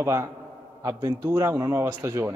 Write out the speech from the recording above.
Nuova avventura, una nuova stagione.